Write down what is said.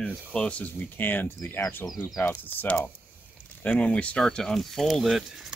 As close as we can to the actual Hoophouse itself. Then when we start to unfold it,